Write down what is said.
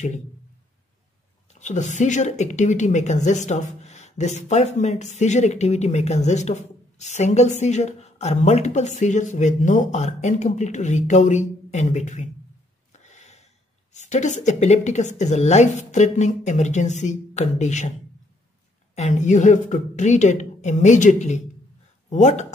So the seizure activity may consist of, this 5-minute seizure activity may consist of single seizure or multiple seizures with no or incomplete recovery in between. Status epilepticus is a life-threatening emergency condition and you have to treat it immediately. What